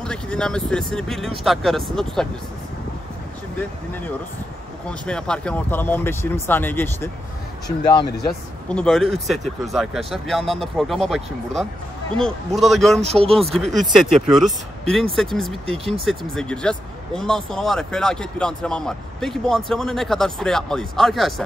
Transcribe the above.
Buradaki dinlenme süresini 1 ile 3 dakika arasında tutabilirsiniz. Şimdi dinleniyoruz. Bu konuşmayı yaparken ortalama 15-20 saniye geçti. Şimdi devam edeceğiz. Bunu böyle 3 set yapıyoruz arkadaşlar. Bir yandan da programa bakayım buradan. Bunu burada da görmüş olduğunuz gibi 3 set yapıyoruz. Birinci setimiz bitti. İkinci setimize gireceğiz. Ondan sonra var ya, felaket bir antrenman var. Peki bu antrenmanı ne kadar süre yapmalıyız? Arkadaşlar.